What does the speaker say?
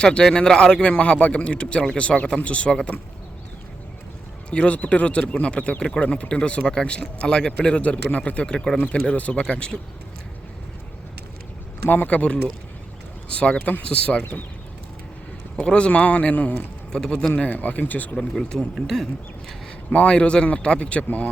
Sir జైనేంద్ర ఆరోగ్యమే మహాభాగ్యం YouTube ఛానల్కి స్వాగతం, సుస్వాగతం. ఈరోజు పుట్టినరోజు జరుపుకున్న ప్రతి ఒక్కరికి కూడా పుట్టినరోజు శుభాకాంక్షలు. అలాగే పెళ్లి రోజు జరుపుకున్న ప్రతి ఒక్కరికి కూడా పెళ్లి రోజు శుభాకాంక్షలు. మామ కబుర్లు స్వాగతం, సుస్వాగతం. ఒకరోజు మామ నేను పొద్దు పొద్దున్నే వాకింగ్ చేసుకోవడానికి వెళ్తూ ఉంటుంటే, మామ ఈరోజు నా టాపిక్ చెప్పు మామ.